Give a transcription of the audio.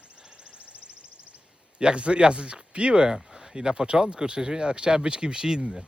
Jak ja piłem i na początku trzeźwienia chciałem być kimś innym.